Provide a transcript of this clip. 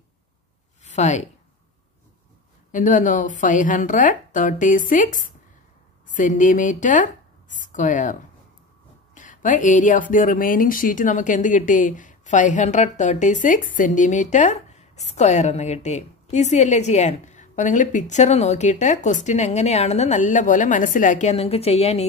5. എന്ത് വന്നു? 536 centimetre square. അപ്പോൾ area of the remaining sheet നമുക്ക് എന്ത് കിട്ടി? 536 centimetre square എന്ന് കിട്ടി. ഈസി അല്ലേ ചെയ്യാൻ? അപ്പോൾ നിങ്ങൾ പിക്ചർ നോക്കിയിട്ട് ക്വസ്റ്റ്യൻ എങ്ങനെയാണെന്ന് നല്ലപോലെ മനസ്സിലാക്കിയാൽ നിങ്ങൾക്ക് ചെയ്യാൻ.